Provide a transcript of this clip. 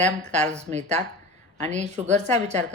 Carbs मिळतात. आणि शुगरचा विचार.